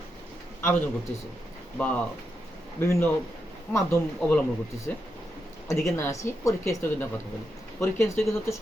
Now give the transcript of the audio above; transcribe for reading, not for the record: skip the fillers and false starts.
আবেদন করতেছে বা বিভিন্ন মাধ্যম অবলম্বন করতেছে। এদিকে না আসি, পরীক্ষা স্থগিত কথা বলি। পরীক্ষা স্থগিত হচ্ছে।